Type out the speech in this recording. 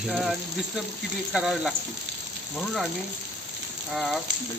Disturb किती करावे लागतील, म्हणून आम्ही.